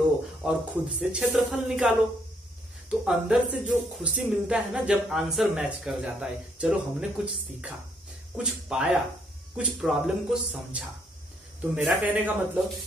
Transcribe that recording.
और खुद से क्षेत्रफल निकालो। तो अंदर से जो खुशी मिलता है ना जब आंसर मैच कर जाता है, चलो हमने कुछ सीखा, कुछ पाया, कुछ प्रॉब्लम को समझा। तो मेरा कहने का मतलब।